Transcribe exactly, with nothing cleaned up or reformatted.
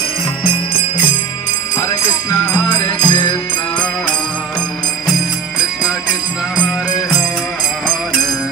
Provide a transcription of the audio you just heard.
Hare Krishna, Hare Krishna, Krishna Krishna, Hare Hare.